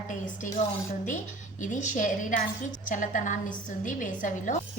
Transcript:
టేస్టీగా ఉంటుంది. ఇది శరీరానికి చల్లతనాన్ని ఇస్తుంది వేసవిలో.